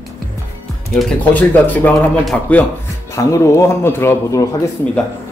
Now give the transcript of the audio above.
이렇게 거실과 주방을 한번 봤고요. 방으로 한번 들어가 보도록 하겠습니다.